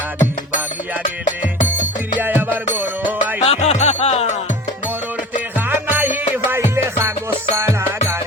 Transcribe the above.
বাগিয়া গেলে ফিরিয়া আবার গরো আইলে, মরর টেকা নাহি পাইলে কাগজ ছাড়া গাড়ি।